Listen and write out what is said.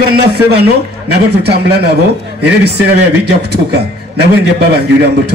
Bannaffe bano nabo tutambula nabo, era ebiseera byabwe bijja kutuuka nabo nja babanjulira mu.